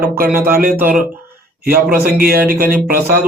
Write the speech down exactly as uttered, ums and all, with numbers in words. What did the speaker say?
करण्यात आले. तर या प्रसंगी या ठिकाणी प्रसाद.